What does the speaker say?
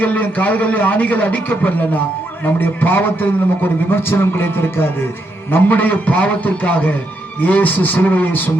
கால்களிலும் ஆணிகள் அடிக்கப்படலனா நம்முடைய பாவத்திலிருந்து நமக்கு ஒரு விமர்சனம் கிடைத்திருக்காது. நம்முடைய பாவத்திற்காக இயேசு சிலுவையை.